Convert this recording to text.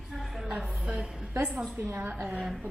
Bez wątpienia.